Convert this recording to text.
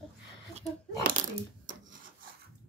Let me see.